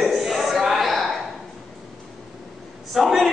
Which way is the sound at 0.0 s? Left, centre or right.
Centre.